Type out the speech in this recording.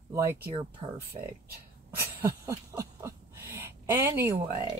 Like you're perfect. Anyway.